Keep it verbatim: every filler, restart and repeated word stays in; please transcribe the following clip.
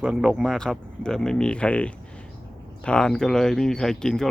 ฟืองดกมากครับแต่ไม่มีใคร ทานก็เลยไม่มีใครกินก็